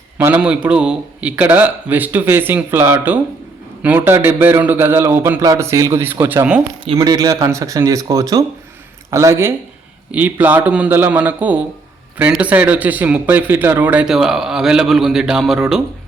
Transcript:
మనము ఇప్పుడు ఇక్కడ west facing plot 172 గజాల ఓపెన్ ప్లాట్ సేల్కు తీసుకొచ్చాము. ఇమీడియట్గా కన్స్ట్రక్షన్ చేసుకోవచ్చు. అలాగే ఈ ప్లాట్ ముందల మనకు ఫ్రంట్ సైడ్ వచ్చేసి 30 ఫీట్ల రోడ్ అయితే అవైలబుల్గా ఉంది, డాంబర్ రోడ్డు.